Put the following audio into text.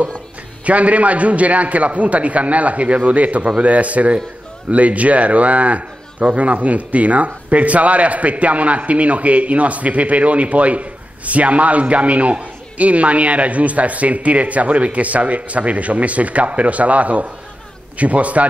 Ci andremo ad aggiungere anche la punta di cannella che vi avevo detto, proprio deve essere leggero, proprio una puntina. Per salare aspettiamo un attimino che i nostri peperoni poi si amalgamino in maniera giusta a sentire il sapore, perché sapete, ci ho messo il cappero salato, ci può stare.